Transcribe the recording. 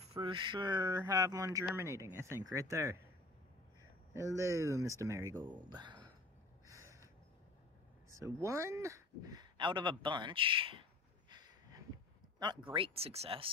For sure have one germinating, I think, right there. Hello, Mr. Marigold. So one out of a bunch. Not great success.